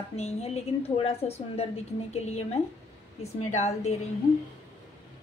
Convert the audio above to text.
नहीं है, लेकिन थोड़ा सा सुंदर दिखने के लिए मैं इसमें डाल दे रही हूँ।